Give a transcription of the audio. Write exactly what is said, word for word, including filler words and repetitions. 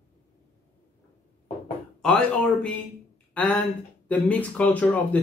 I R B and the mixed culture of the